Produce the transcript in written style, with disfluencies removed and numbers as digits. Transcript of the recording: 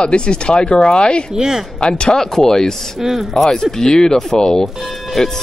This is tiger eye? Yeah. And turquoise. Oh, it's beautiful. It's